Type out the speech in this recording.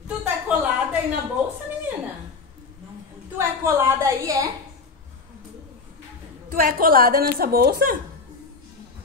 Tu tá colada aí na bolsa, menina? Tu é colada aí, é? Tu é colada nessa bolsa?